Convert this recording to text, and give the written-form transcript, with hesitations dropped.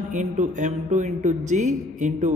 Into M2 into G into.